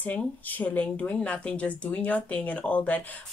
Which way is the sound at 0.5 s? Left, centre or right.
Left.